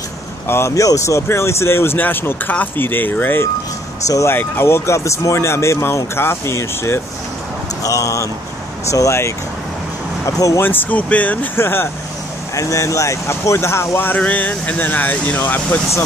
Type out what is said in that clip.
Yo, so apparently today was National Coffee Day, right? So like, I woke up this morning, I made my own coffee and shit. So like, I put one scoop in, and then like I poured the hot water in, and then I put some